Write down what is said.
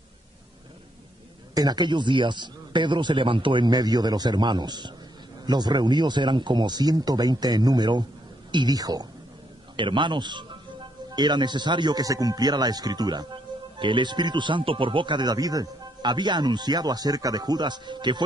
En aquellos días, Pedro se levantó en medio de los hermanos. Los reunidos eran como 120 en número, y dijo: Hermanos, era necesario que se cumpliera la Escritura, que el Espíritu Santo por boca de David había anunciado acerca de Judas, que fue